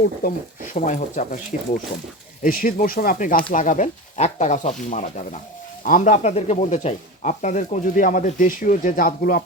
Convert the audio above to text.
উত্তম সময় হচ্ছে আপনার শীত মৌসুম। এই শীত মৌসুমে আপনি গাছ লাগাবেন, একটা গাছও আপনি মারা যাবে না। আমরা আপনাদেরকে বলতে চাই, আপনাদেরকেও যদি আমাদের দেশীয় যে জাতগুলো।